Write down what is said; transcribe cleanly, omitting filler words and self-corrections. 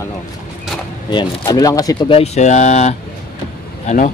Ano. Ayan. Ano lang kasi to guys, ano,